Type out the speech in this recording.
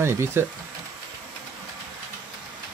Can you beat it?